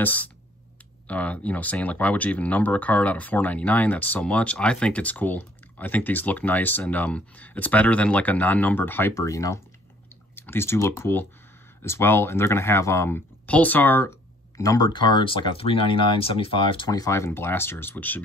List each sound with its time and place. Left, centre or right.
0.0 s speech: centre